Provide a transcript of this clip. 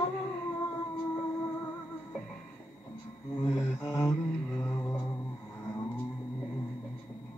Without a love of my own.